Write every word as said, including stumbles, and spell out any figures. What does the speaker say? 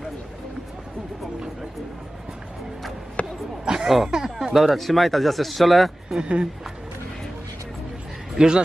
O, dobra, trzymaj, teraz ja se strzelę. Już na